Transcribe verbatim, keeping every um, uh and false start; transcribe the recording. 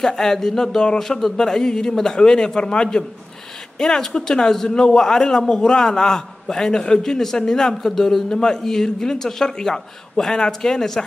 Ka aadino doorasho dadban, ayuu yidhi Madaxweyne Farmaajo. Inaan isku tanaasulno waa arrin lama huraan ah, waxayna xoojinaysaa nidaamka dowladnimo iyo hirgelinta sharciga, waxayna adkeynaysaa.